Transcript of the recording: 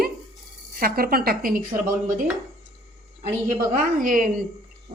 साखर पण टाकते मिक्सर बाउलमध्ये. आणि हे बघा, हे.